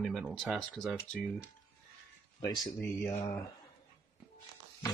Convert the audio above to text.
Monumental task because I have to basically